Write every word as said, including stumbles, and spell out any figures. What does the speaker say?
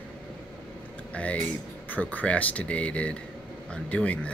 I procrastinated on doing this.